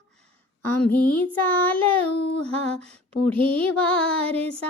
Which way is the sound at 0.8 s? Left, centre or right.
Centre.